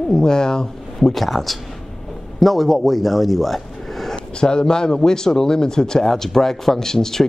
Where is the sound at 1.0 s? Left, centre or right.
Centre.